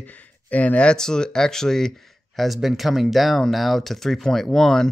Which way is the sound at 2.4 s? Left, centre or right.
Centre.